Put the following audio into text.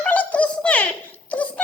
বলে কৃষ্ণা। কৃষ্ণা।